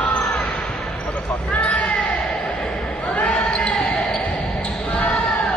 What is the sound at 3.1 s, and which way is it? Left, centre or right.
Basketball bounce, left.